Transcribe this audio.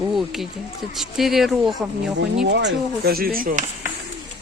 Це чотири рога в нього, Буває. Кажіть, нічого собі. що.